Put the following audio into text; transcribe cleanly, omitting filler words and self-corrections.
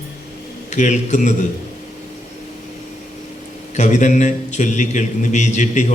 കേൾക്കുന്നത്, കവി തന്നെ ചൊല്ലി കേൾക്കുന്നത് BGT.